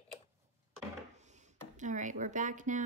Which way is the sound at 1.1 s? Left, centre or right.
Right.